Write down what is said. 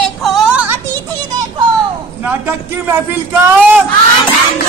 देखो, अतिथि देखो, नाटक की महफिल का आनंद।